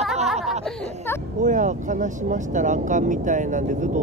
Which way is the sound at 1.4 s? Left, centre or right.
Right.